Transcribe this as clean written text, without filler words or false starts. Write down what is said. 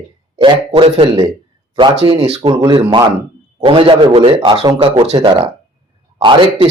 এক করে ফেললে প্রাচীন স্কুলগুলির মান কমে যাবে বলে আশঙ্কা করছে তারা। আরেকটি।